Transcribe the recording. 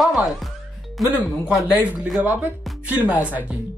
ማለት ምንም እንኳን live ልገባበት ፊልም አያሳየኝም።